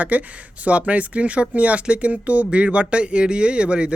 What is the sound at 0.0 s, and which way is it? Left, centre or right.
Speech, right.